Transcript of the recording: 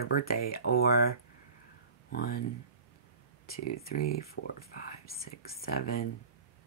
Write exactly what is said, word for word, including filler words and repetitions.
Birthday, or one, two, three, four, five, six, seven.